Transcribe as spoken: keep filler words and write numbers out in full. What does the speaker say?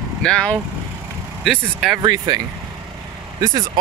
Now, this is everything. This is